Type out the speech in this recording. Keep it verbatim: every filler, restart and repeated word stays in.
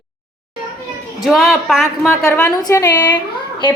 જો આ પાંખમાં કરવાનું છે ને એ.